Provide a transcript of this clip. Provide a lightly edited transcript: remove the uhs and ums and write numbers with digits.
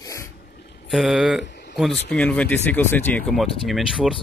Quando se punha 95 ele sentia que a moto tinha menos força.